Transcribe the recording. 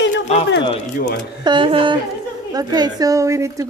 No problem. After you are. Okay, so we need to